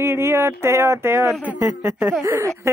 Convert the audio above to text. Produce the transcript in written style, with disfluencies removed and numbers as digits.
Yote yote yote.